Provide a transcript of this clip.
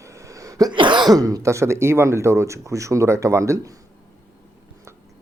তার সাথে এই বান্ডেলটাও রয়েছে, খুবই সুন্দর একটা বান্ডেল।